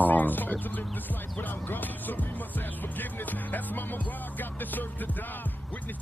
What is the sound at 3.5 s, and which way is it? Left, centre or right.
Music, left.